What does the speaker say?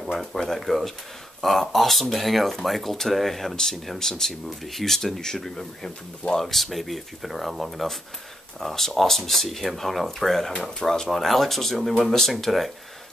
Where that goes. Awesome to hang out with Michael today. I haven't seen him since he moved to Houston. You should remember him from the vlogs, maybe, if you've been around long enough. So awesome to see him. Hung out with Brad, hung out with Razvan. Alex was the only one missing today.